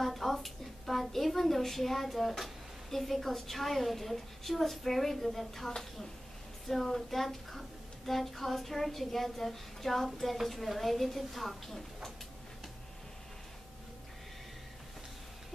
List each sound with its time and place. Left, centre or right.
0.0 s a woman's voice: centre
6.7 s a woman's voice: centre